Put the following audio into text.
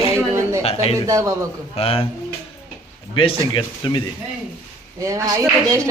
ఐదు మంది, తొమ్మిది దాకా బాబాకు. బేస్ సంఖ్య 9. 5.